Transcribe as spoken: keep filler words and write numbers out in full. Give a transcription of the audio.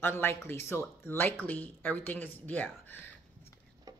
Unlikely. So likely everything is, yeah.